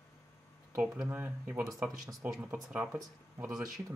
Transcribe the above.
Утопленное, его достаточно сложно поцарапать. Водозащита.